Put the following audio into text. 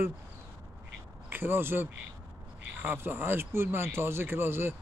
کلاس 7 و 8 بود، من تازه کلاس.